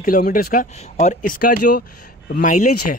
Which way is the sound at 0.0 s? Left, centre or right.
Left.